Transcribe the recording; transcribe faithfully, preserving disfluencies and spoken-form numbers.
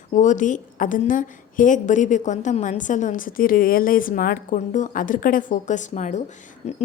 ಓದಿ ಅದನ್ನು ಹೇಗೆ ಬರಿಬೇಕು ಅಂತ ಮನ್ಸಲ್ಲಿ ಒಂದು ಸತಿ ರಿಯಲೈಸ್ ಮಾಡಿಕೊಂಡು ಅದ್ರ ಕಡೆ ಫೋಕಸ್ ಮಾಡು.